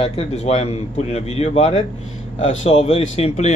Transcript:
That's why I'm putting a video about it. So very simply,